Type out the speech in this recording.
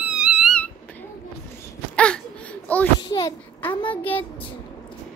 Oh shit, I'ma get.